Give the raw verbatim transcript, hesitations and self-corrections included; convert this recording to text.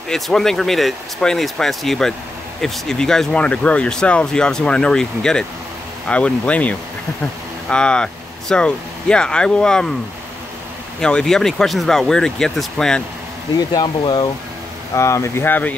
It's one thing for me to explain these plants to you, but if, if you guys wanted to grow it yourselves, you obviously want to know where you can get it. I wouldn't blame you. uh, so yeah, I will, um, you know, if you have any questions about where to get this plant, leave it down below. Um, if you have it,